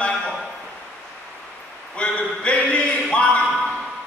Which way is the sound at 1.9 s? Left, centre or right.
Centre.